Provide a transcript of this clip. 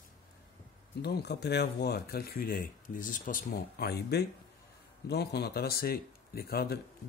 Donc après avoir calculé les espacements A et B, donc on a tracé les cadres.